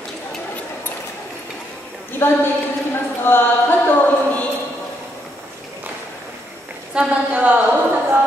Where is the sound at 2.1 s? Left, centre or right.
Left.